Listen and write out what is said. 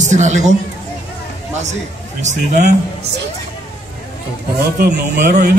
Χριστίνα λίγο. Μαζί. Χριστίνα, το πρώτο νούμερο είναι.